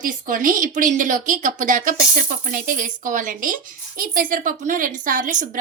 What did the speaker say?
తీసుకొని ఇప్పుడు ఇందులోకి కప్పు దాకా పెసరపప్పునైతే వేసుకోవాలండి. ఈ పెసరపప్పును 2 సార్లు శుభ్రంగా.